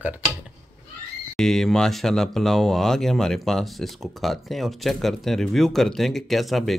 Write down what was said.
करते हैं। ये माशाल्लाह पुलाव आ गया हमारे पास, इसको खाते हैं और चेक करते हैं, रिव्यू करते हैं कि कैसा।